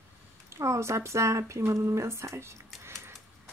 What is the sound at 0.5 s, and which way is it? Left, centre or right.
Speech, right.